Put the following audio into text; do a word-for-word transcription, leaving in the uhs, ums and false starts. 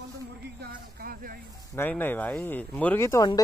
मुर्गी कहाँ से आई? नहीं नहीं भाई, मुर्गी तो अंडे।